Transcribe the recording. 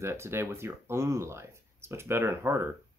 That today with your own life. It's much better and harder.